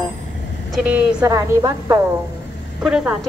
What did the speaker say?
ที่นี่สถานีบ้านโป่งผู้โดยสาร